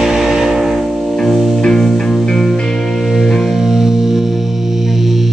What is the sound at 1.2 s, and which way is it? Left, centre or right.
Music, centre.